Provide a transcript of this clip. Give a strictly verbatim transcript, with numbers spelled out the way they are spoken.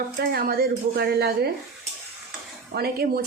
সবটাই আমাদের উপকারে লাগে। অনেকে।